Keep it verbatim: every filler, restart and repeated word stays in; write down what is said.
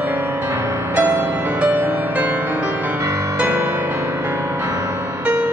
(no speech)